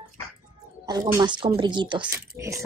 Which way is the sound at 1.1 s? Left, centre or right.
Centre.